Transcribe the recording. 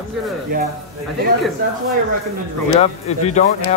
Yeah. I think I can. That's why I recommend If you don't have.